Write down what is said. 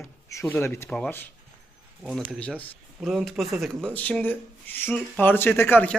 Şurada da bir tıpa var. Ona takacağız. Buranın tıpası da takıldı. Şimdi şu parçayı takarken